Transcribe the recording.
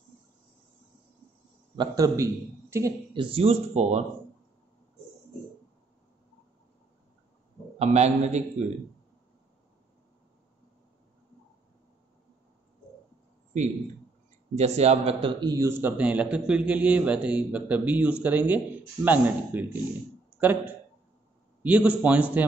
Vector B, ठीक है, is used for a magnetic field. जैसे आप vector E use करते हैं इलेक्ट्रिक फील्ड के लिए, वैसे ही vector B use करेंगे मैग्नेटिक फील्ड के लिए, करेक्ट। ये कुछ पॉइंट्स थे।